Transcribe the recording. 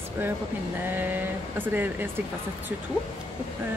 På pinne, altså det er strikkefasthet 22.